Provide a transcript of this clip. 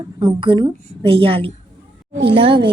ముగ్గును వెయ్యాలి. ఇలా.